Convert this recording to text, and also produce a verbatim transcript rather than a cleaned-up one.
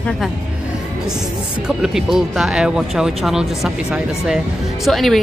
Just a couple of people that uh, watch our channel just sat beside us there. So anyway.